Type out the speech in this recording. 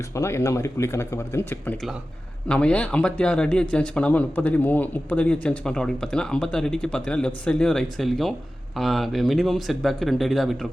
Use பண்ணால் என்ன மாதிரி புள்ளி கணக்கு வருதுன்னு செக் பண்ணிக்கலாம். நம்ம ஏன் 56 அடியை சேஞ்ச் பண்ணாமல் 30 அடி 30 அடியை சேஞ்ச் பண்ணுறோம் அப்படின்னு பார்த்தீங்கன்னா, 56 அடிக்கு பார்த்தீங்கன்னா லெஃப்ட் சைட்லேயும் ரைட் சைட்லேயும் minimum set back 2 அடி தான் விட்டுருக்கோம்.